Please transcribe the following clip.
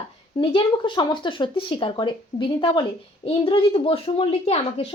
নিজের মুখে সমস্ত সত্যি স্বীকার করে। বিনীতা বলে, ইন্দ্রজিৎ বসু মল্লিককে আমাকে।